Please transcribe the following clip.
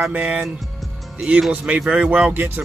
Man, the Eagles may very well get to the